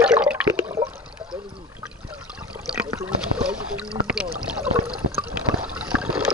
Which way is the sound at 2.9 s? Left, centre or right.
Centre.